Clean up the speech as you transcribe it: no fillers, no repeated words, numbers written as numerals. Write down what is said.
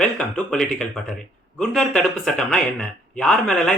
Welcome to political பட்டறை. குண்டர் தடுப்பு சட்டம்னா என்ன? யார் மேலெல்லாம்?